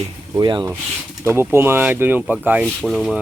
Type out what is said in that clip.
Kuyang, oh. Tubo po mga idol yung pagkain po ng mga